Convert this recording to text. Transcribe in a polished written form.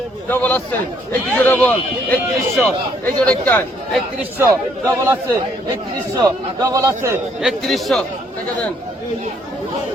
Double আছে, 3100 double, 3100, এই জোড়ায় 3100 ডবল আছে, 3100 ডবল আছে, 3100 টাকা দেন।